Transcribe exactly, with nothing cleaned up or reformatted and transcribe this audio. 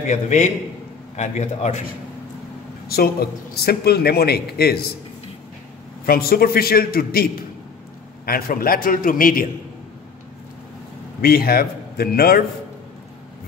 We have the vein and we have the artery. So a simple mnemonic is from superficial to deep and from lateral to medial. We have the nerve,